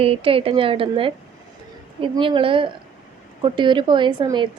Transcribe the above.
ലേറ്റായിട്ടാണ് ഞാൻ ഇടുന്നത്. ഇത് ഞങ്ങൾ കൊട്ടിയൂർ പോയ സമയത്ത്.